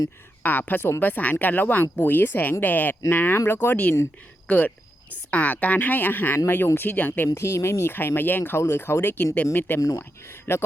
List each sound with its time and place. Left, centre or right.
0.4 s speech: left
4.4 s cricket: left
5.3 s speech: left
7.3 s speech: left
7.9 s speech: left